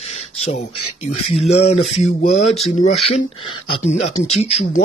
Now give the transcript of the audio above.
So if you learn a few words in Russian, I can teach you.